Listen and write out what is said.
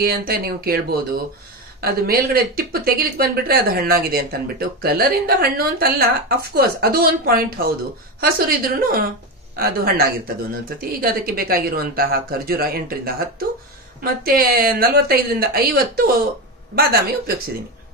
ಅಂತ ನೀವು ಕೇಳ್ಬೋದು. ಅದು ಮೇಲ್ಗಡೆ ಟಿಪ್ಪು ತೆಗಿಲಿಕ್ಕೆ ಬಂದ್ಬಿಟ್ರೆ ಅದು ಹಣ್ಣಾಗಿದೆ ಅಂತ ಅಂದ್ಬಿಟ್ಟು, ಕಲರಿಂದ ಹಣ್ಣು ಅಂತಲ್ಲ, ಅಫ್ಕೋರ್ಸ್ ಅದು ಒಂದು ಪಾಯಿಂಟ್ ಹೌದು. ಹಸುರಿದ್ರೂ ಅದು ಹಣ್ಣಾಗಿರ್ತದೆ ಒಂದೊಂದ್ಸತಿ. ಈಗ ಅದಕ್ಕೆ ಬೇಕಾಗಿರುವಂತಹ ಖರ್ಜೂರ 8ರಿಂದ 10 ಮತ್ತೆ 45ರಿಂದ 50 ಬಾದಾಮಿ ಉಪಯೋಗಿಸಿದ್ದೀನಿ.